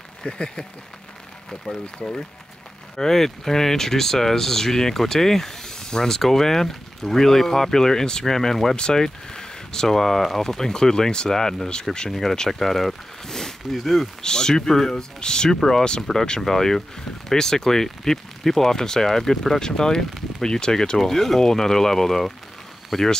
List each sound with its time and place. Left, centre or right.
0.2 s speech: left
3.0 s speech: centre
12.1 s speech: centre
14.2 s speech: centre
21.0 s speech: centre
22.9 s speech: centre